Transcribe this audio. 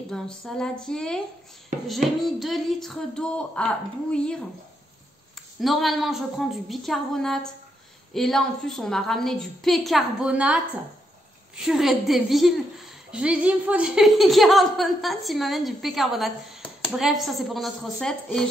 Dans le saladier, j'ai mis 2 litres d'eau à bouillir. Normalement, je prends du bicarbonate. Et là, en plus, on m'a ramené du pécarbonate. Purée de débile. Je lui ai dit, il me faut du bicarbonate. Il m'amène du pécarbonate. Bref, ça c'est pour notre recette. Et